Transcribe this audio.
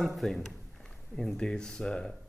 Something in this.